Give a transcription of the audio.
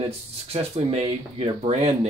It's successfully made, you get a brand name.